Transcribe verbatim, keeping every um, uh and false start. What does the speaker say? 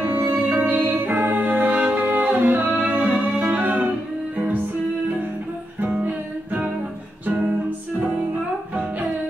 に盗まれた純粋な。